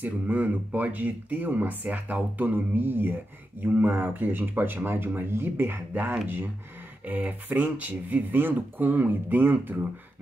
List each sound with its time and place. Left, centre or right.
0.0 s speech: right